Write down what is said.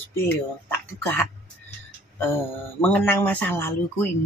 Piye yo, tak buka mengenang masa laluku.